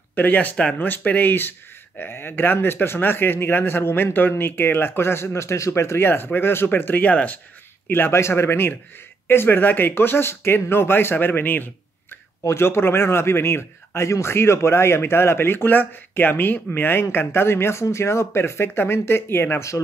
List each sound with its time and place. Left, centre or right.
0.1 s a man's voice: left
7.1 s speech: left
7.9 s a man's voice: left
12.4 s a man's voice: left